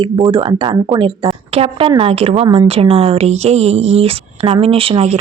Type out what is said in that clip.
ಸಿಗ್ಬೋದು ಅಂತ ಅನ್ಕೊಂಡಿರ್ತಾರೆ. ಕ್ಯಾಪ್ಟನ್ ಆಗಿರುವ ಮಂಜಣ್ಣವರಿಗೆ ಈ ನಾಮಿನೇಷನ್ ಆಗಿರುವ.